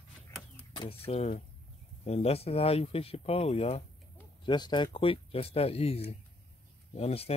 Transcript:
Yes, sir. And that's how you fix your pole, y'all. Just that quick, just that easy. You understand?